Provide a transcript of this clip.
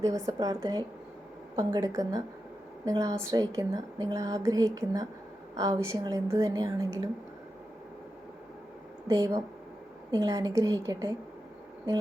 ദിവസ പ്രാർത്ഥനയിൽ പങ്കെടുക്കുന്ന, നിങ്ങൾ ആശ്രയിക്കുന്ന, നിങ്ങൾ ആഗ്രഹിക്കുന്ന ആവശ്യങ്ങൾ എന്തു തന്നെയാണെങ്കിലും ദൈവം നിങ്ങളെ അനുഗ്രഹിക്കട്ടെ. നിങ്ങൾ.